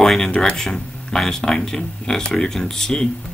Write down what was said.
Going in direction minus 90. Yeah, so you can see.